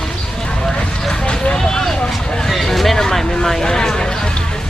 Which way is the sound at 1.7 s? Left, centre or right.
Centre.